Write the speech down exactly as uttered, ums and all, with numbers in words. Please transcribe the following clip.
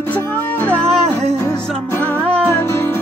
Tired eyes, I'm hiding.